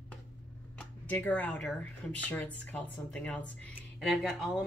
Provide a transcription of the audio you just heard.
Digger outer. I'm sure it's called something else. And I've got all of